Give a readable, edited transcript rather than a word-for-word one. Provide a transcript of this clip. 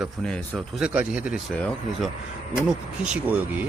분해해서 도색까지 해드렸어요. 그래서 온오프 키시고 여기.